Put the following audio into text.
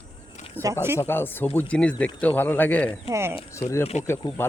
সকাল সকাল সবুজ জিনিস দেখতেও ভালো লাগে, হ্যাঁ, শরীরের পক্ষে খুব ভালো।